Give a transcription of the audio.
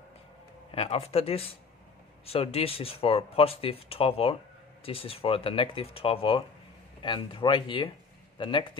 And after this, so this is for positive 12 volt, this is for the negative 12 volt, and right here the negative.